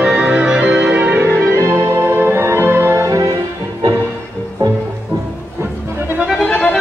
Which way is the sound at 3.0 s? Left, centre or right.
Right.